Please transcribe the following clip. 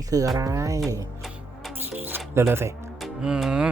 คืออะไร เร็วๆสิ